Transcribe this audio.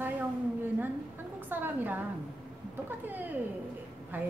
사형은 한국 사람이랑 똑같아 봐야.